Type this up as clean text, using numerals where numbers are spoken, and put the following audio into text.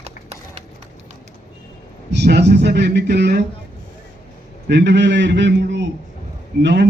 శాసనసభ ఎన్నికలలో 2023 నవంబర్.